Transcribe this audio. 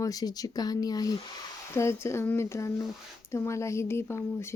मावशीची कहाणी आहे. तर मित्रांनो, तुम्हाला ही दीपा मावशी.